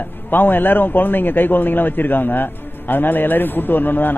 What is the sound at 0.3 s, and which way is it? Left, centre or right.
A man's voice, left.